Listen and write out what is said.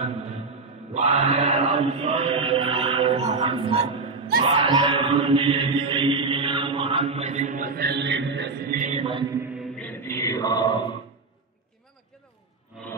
وعلى أنصار محمد وعلى ذرية سيدنا محمد وسلم تسليما كثيرا.